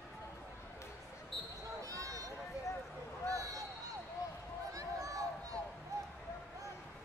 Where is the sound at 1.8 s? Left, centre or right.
Right.